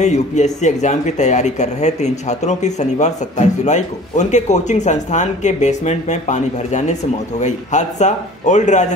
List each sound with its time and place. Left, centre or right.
0.0 s speech: left